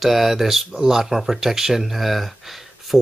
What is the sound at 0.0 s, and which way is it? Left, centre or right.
Speech, centre.